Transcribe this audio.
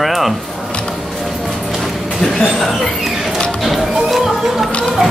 Around.